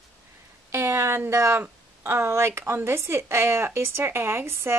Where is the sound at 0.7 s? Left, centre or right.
Right.